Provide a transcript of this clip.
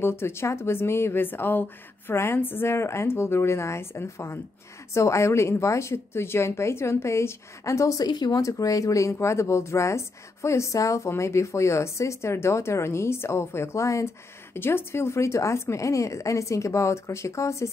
To chat with me, with all friends there, and will be really nice and fun. So I really invite you to join Patreon page, and also if you want to create really incredible dress for yourself or maybe for your sister, daughter or niece or for your client, just feel free to ask me anything about crochet courses.